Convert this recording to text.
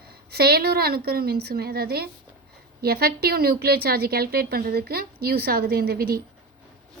செயலுறு அணுக்கரு மின்சுமை, அதாவது effective nuclear charge calculate பண்ணுறதுக்கு யூஸ் ஆகுது இந்த விதி.